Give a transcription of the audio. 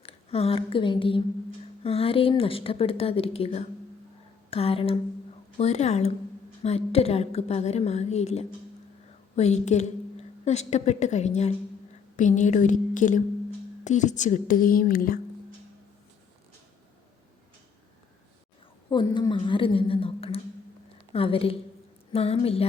ആർക്കു വേണ്ടിയും ആരെയും നഷ്ടപ്പെടുത്താതിരിക്കുക. കാരണം ഒരാളും മറ്റൊരാൾക്ക് പകരമാകുകയില്ല. ഒരിക്കൽ നഷ്ടപ്പെട്ടു കഴിഞ്ഞാൽ പിന്നീട് ഒരിക്കലും തിരിച്ചു കിട്ടുകയുമില്ല. ഒന്ന് മാറി നിന്ന് നോക്കണം. അവരിൽ നാം.